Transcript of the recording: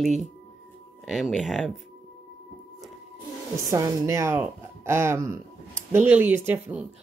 And we have the sun. Now, the lily is definitely,